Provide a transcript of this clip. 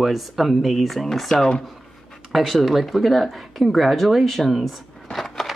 Was amazing. So actually, like, look at that. Congratulations.